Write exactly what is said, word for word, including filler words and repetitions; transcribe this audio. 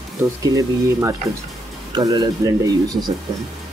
तो उसके लिए भी ये marker colourless blender use हो सकता है।